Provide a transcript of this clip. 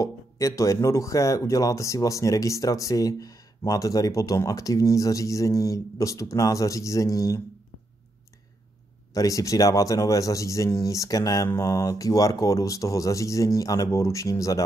Je to jednoduché, uděláte si vlastně registraci, máte tady potom aktivní zařízení, dostupná zařízení, tady si přidáváte nové zařízení skenem QR kódu z toho zařízení anebo ručním zadáním.